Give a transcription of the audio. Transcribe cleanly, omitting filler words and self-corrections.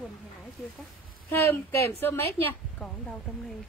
Quỳnh hồi nãy chưa cắt. Thêm kèm số mét nha. Còn đâu trong này?